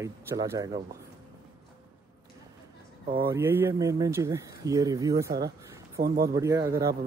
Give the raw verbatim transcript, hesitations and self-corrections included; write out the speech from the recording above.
चला जाएगा वो। और यही है मेन मेन चीज़ें, ये रिव्यू है सारा। फ़ोन बहुत बढ़िया है। अगर आप।